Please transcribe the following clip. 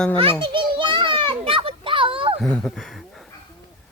Ng ano. Tigil yan! Dapat ka, oh!